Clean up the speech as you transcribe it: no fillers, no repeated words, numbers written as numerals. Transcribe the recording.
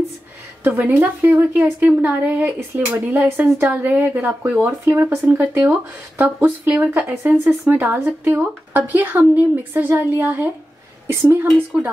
तो vanilla flavour की ice cream बना रहे हैं इसलिए वनीला एसेंस डाल रहे हैं। अगर आप कोई और फ्लेवर पसंद करते हो तो आप उस फ्लेवर का एसेंस इसमें डाल सकते हो। अब ये हमने मिक्सर जार लिया है, इसमें हम इसको